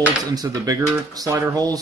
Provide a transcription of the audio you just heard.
Bolts into the bigger slider holes.